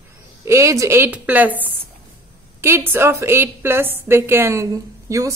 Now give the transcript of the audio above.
Age 8 plus. Kids of 8 plus, they can use.